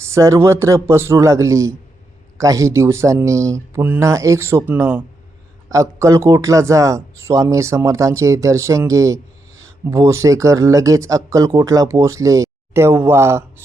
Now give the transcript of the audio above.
सर्वत्र पसरू लागली. काही दिवसांनी पुन्हा एक स्वप्न. अक्कलकोटला जा, स्वामी समर्थांचे दर्शन घे. भोसेकर लगेच अक्कलकोटला पोहोचले. तेव्हा.